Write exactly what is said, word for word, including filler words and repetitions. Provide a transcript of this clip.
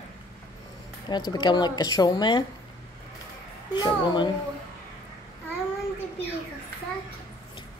You want to become like a showman? No. Showwoman. I want to be the circus.